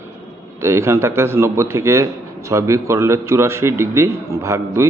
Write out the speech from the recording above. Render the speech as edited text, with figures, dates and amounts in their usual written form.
তো এখানে থাকতেছে 90 থেকে 6 বিয়োগ করলে 84 ডিগ্রি ভাগ 2।